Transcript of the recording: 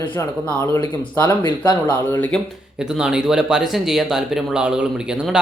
നടക്കുന്ന ആളുകളിലേക്കും സ്ഥലം വിൽക്കാനുള്ള ആളുകളിലേക്കും എത്തുന്നതാണ്. ഇതുപോലെ പരസ്യം ചെയ്യാൻ താല്പര്യമുള്ള ആളുകളും വിളിക്കുക. നിങ്ങളുടെ.